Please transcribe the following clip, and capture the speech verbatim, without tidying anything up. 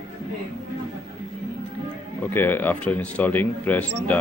Okay, after installing, press done.